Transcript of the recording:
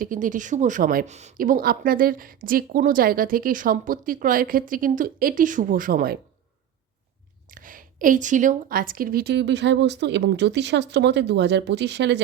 কিন্তু এটি শুভ সময় এবং আপনাদের যে কোনো জায়গা থেকে সম্পত্তি ক্রয়ের ক্ষেত্রে কিন্তু এটি শুভ সময়। এই ছিল আজকের ভিডিওর বিষয়বস্তু এবং জ্যোতিষশাস্ত্র মতে 2025 সালে।